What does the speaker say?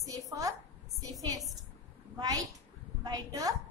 Safer, safest. White, whiter.